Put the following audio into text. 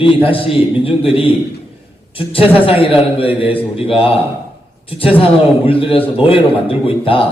다시 민중들이 주체사상이라는 거에 대해서 우리가 주체사상으로 물들여서 노예로 만들고 있다.